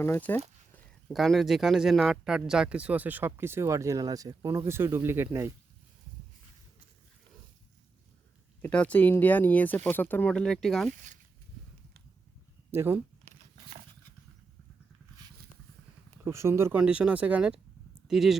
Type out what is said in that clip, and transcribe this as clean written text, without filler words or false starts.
হয়েছে। গানের যেখানে যে নাট টাট যা কিছু আছে সব কিছুই অরিজিনাল আছে, কোনো কিছুই ডুপ্লিকেট নেই। এটা হচ্ছে ইন্ডিয়ান ESA 75 মডেলের একটি গান। দেখুন, খুব সুন্দর কন্ডিশন আছে গানের। 30।